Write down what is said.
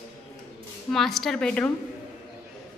Master bedroom.